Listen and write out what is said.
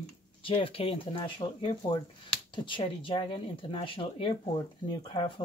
JFK International Airport to Cheddi Jagan International Airport, and the aircraft